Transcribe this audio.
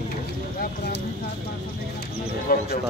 ये है।